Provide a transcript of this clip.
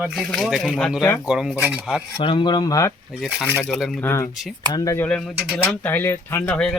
দিয়ে দেবো। দেখুন বন্ধুরা, গরম গরম ভাত, গরম গরম ভাত। এই যে ঠান্ডা জলের মধ্যে দিচ্ছি। ঠান্ডা জলের মধ্যে দিলাম, তাহলে ঠান্ডা হয়ে গেল।